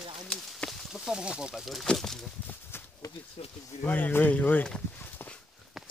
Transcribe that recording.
Oi, oi, oi.